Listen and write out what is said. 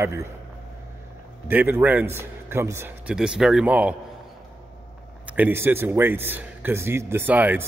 You. David Renz comes to this very mall and he sits and waits because he decides.